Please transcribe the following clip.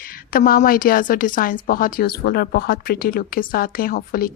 तमाम आइडियाज़ और डिज़ाइंस बहुत यूज़फुल और बहुत प्रिटी लुक के साथ हैं। होपफुली।